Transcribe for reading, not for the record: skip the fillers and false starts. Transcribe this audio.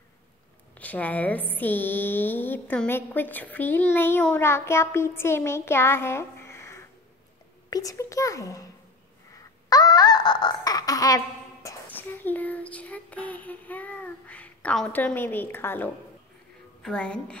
Chelsea, तुम्हें कुछ feel नहीं हो रहा क्या? पीछे में क्या है? पीछे में क्या है? चलो जाते हैं काउंटर में देखा लो। 1।